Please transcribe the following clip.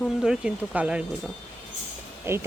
সুন্দর কিন্তু কালারগুলো। এইটা।